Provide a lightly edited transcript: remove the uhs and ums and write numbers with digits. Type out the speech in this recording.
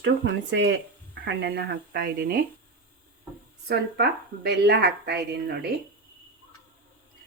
ಹುಣಸೆ ಹಣ್ಣನ್ನು ಹಾಕ್ತಾ ಇದ್ದೀನಿ. ಸ್ವಲ್ಪ ಬೆಲ್ಲ ಹಾಕ್ತಾ ಇದ್ದೀನಿ ನೋಡಿ.